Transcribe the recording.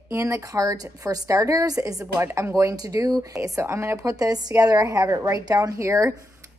In the cart for starters is what I'm going to do. So I'm going to put this together. I have it right down here.